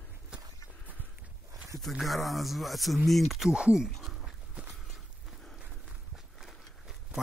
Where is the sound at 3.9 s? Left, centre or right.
Centre.